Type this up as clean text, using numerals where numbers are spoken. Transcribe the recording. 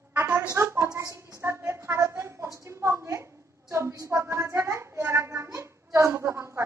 1885 খ্রিস্টাব্দে ভারতের পশ্চিমবঙ্গের 24 পরগনা জেলায় পেয়ারা গ্রামে জন্মগ্রহণ করেন।